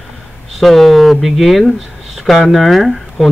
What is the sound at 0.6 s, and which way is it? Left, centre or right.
Speech, centre.